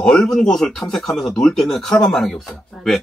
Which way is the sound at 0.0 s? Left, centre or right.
Centre.